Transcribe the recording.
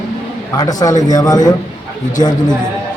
పాఠశాల దేవాలయం, విద్యార్థులు దేవుడు.